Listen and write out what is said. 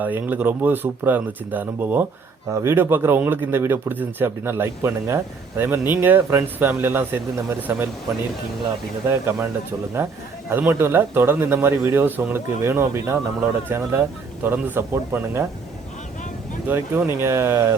எங்களுக்கு ரொம்ப சூப்பராக இருந்துச்சு இந்த அனுபவம். வீடியோ பார்க்குற உங்களுக்கு இந்த வீடியோ பிடிச்சிருந்துச்சி அப்படின்னா லைக் பண்ணுங்கள். அதே மாதிரி நீங்கள் ஃப்ரெண்ட்ஸ் ஃபேமிலியெல்லாம் சேர்ந்து இந்த மாதிரி சமையல் பண்ணியிருக்கீங்களா அப்படிங்கிறத கமெண்டில் சொல்லுங்கள். அது மட்டும் இல்லை, தொடர்ந்து இந்த மாதிரி வீடியோஸ் உங்களுக்கு வேணும் அப்படின்னா நம்மளோட சேனலை தொடர்ந்து சப்போர்ட் பண்ணுங்கள். இது வரைக்கும் நீங்கள்